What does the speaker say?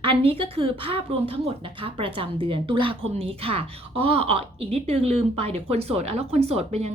อันนี้ก็คือภาพรวมทั้งหมดนะคะ ประจำเดือนตุลาคมนี้ค่ะอ้ออีกนิดนึงลืมไปเดี๋ยวคนโสดอ่ะแล้วคนโสดเป็นยัง